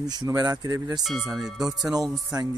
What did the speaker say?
Şunu merak edebilirsiniz, hani 4 sene olmuş sen.